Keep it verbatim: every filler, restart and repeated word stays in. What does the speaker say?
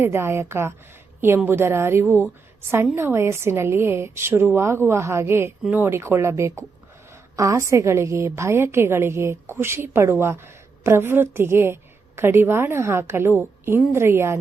ದಾಯಕ ಎಂಬುದರ ಅರಿವು ಸಣ್ಣ ವಯಸ್ಸಿನಲ್ಲಿಯೇ ಶುರುವಾಗುವ ಹಾಗೆ ನೋಡಿಕೊಳ್ಳಬೇಕು. ಆಸೆಗಳಿಗೆ, ಬಯಕೆಗಳಿಗೆ, ಖುಷಿ ಪಡುವ ಪ್ರವೃತ್ತಿಗೆ ಕಡಿವಾಣ ಹಾಕಲು ಇಂದ್ರಿಯ.